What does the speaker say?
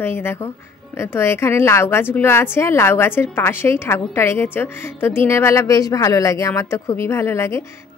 তো এই যে দেখো, তো এখানে লাউ গাছগুলো আছে, লাউ গাছের পাশেই ঠাকুরটা রেখেছো। তো দিনের বেলা বেশ ভালো লাগে, আমার তো খুবই ভালো লাগে।